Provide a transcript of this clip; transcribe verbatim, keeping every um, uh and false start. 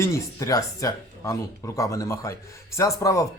Денис, трясця. А ну, руками не махай. Вся справа в